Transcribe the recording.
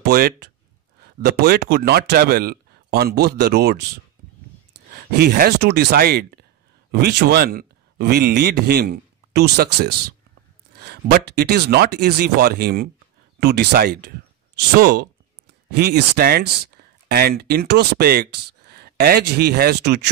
The poet could not travel on both the roads. He has to decide which one will lead him to success. But it is not easy for him to decide. So he stands and introspects as he has to choose.